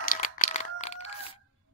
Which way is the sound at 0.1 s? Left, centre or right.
Centre.